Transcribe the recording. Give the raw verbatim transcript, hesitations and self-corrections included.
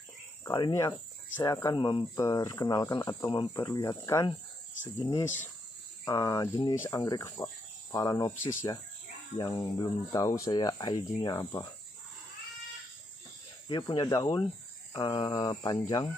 Kali ini saya akan memperkenalkan atau memperlihatkan sejenis uh, jenis anggrek Phalaenopsis ya, yang belum tahu saya I D-nya apa. Dia punya daun uh, panjang.